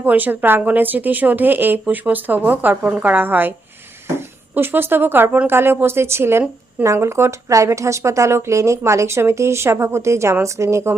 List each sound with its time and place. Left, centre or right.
0.0 s speech: right
4.5 s a woman's voice: right